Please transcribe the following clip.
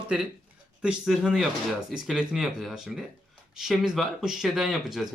Helikopterin dış zırhını yapacağız. İskeletini yapacağız şimdi. Şişemiz var. Bu şişeden yapacağız.